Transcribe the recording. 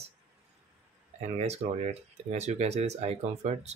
And guys, scroll it. And guys, you can see this iComfort.